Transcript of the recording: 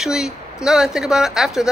Actually, now that I think about it, after